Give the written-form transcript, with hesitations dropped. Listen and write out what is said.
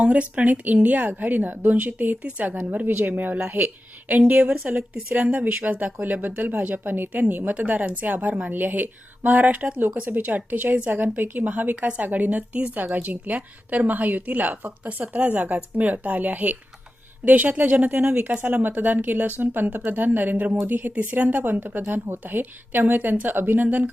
काँग्रेस प्रणित India आघाडीनं 233 जागांवर विजय मिळवला आहे. एनडीएवर सलग तिसऱ्यांदा विश्वास दाखवल्याबद्दल भाजपा नेत्यांनी मतदारांचे आभार मानले आहे. महाराष्ट्रात लोकसभेच्या 48 जागांपैकी महाविकास आघाडीनं 30 जागा जिंकल्या, तर महायुतीला फक्त 17 जागाच मिळवता आल्या आहे. देशातल्या जनतेनं विकासाला मतदान केलं असून पंतप्रधान नरेंद्र मोदी हे तिसऱ्यांदा पंतप्रधान होत आहे, त्यामुळे त्यांचं अभिनंदन.